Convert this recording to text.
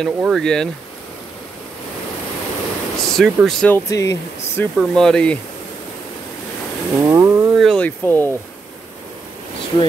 In Oregon, super silty, super muddy, really full stream.